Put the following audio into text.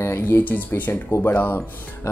ये चीज़ पेशेंट को बड़ा